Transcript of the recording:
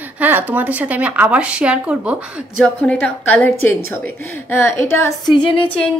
হ্যাঁ, তোমাদের সাথে আমি আবার শেয়ার করব যখন এটা কালার চেঞ্জ হবে। এটা সিজনে চেঞ্জ।